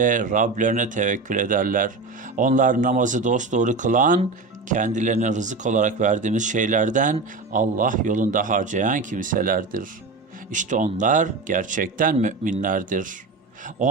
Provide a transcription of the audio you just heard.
Rablerine tevekkül ederler. Onlar namazı dosdoğru kılan, kendilerine rızık olarak verdiğimiz şeylerden Allah yolunda harcayan kimselerdir. İşte onlar gerçekten müminlerdir.